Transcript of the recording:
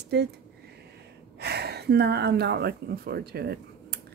No, I'm not looking forward to it.